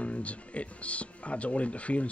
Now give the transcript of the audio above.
it adds all interference.